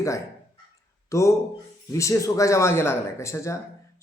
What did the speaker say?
आहे, तो विषय सुखाच्या मागे लागला आहे. कशाच्या?